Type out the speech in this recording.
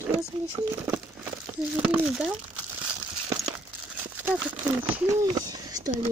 К сожалению, да. Так вот получилось, что ли.